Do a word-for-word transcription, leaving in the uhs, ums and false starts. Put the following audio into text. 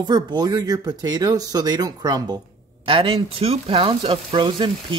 Overboil your potatoes so they don't crumble. Add in two pounds of frozen peas.